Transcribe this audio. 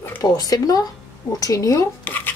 Posebno u činiju.